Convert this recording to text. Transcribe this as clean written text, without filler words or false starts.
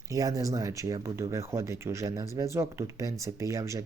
Я не знаю, чи я буду виходити уже на зв'язок. Тут, в принципі, я вже.